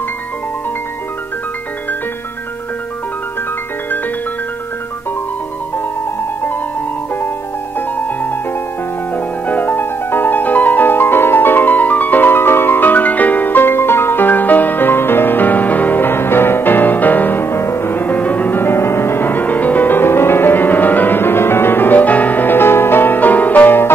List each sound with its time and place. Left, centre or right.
9.1 s music: left